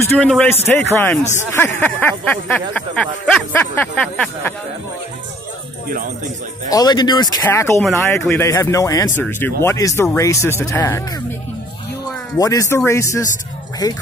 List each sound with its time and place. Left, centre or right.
0.0 s speech: centre
5.9 s speech: right
6.7 s speech: centre
12.4 s speech: centre